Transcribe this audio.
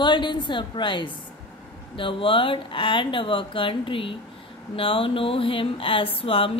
World in surprise. The world and our country now know him as Swami.